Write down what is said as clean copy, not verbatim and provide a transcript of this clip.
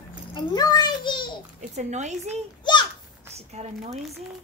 A noisy. It's a noisy? Yes. She's got a noisy?